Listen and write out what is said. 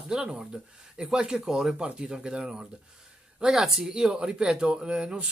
Dalla Nord e qualche coro è partito anche dalla Nord. Ragazzi, io ripeto, non